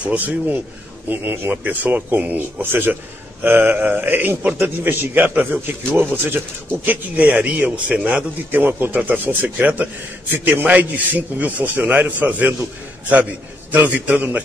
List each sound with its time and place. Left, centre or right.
0.0 s a man's voice: right
1.0 s a man's voice: right
1.5 s a man's voice: right
6.9 s a man's voice: right